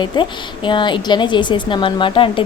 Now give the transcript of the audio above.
అయితే ఇట్లనే చేసేసినాం అనమాట. అంటే.